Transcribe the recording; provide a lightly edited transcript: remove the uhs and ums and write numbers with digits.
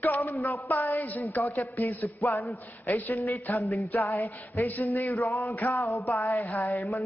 ก็มันออกไป ฉันก็แค่เพียงสักวัน ให้ฉันได้ทำหนึ่งใจ ให้ฉันได้ร้องเข้าไปให้มัน